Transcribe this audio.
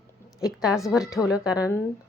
एक तासभर ठेवलं, कारण.